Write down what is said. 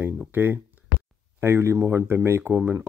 Oké? En jullie mogen bij mij komen.